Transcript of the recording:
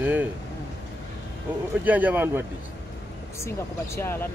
Ojjanjaba ndwadde ki? Okusinga ku bakyala.